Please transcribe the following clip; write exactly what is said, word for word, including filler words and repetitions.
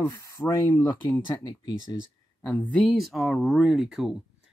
Frame looking Technic pieces, and these are really cool.